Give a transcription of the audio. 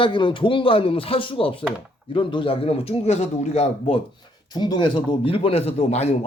도자기는 좋은 거 아니면 살 수가 없어요. 이런 도자기는 뭐 중국에서도 우리가 뭐 중동에서도 일본에서도 많이.